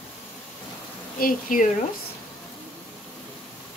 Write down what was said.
Ekliyoruz.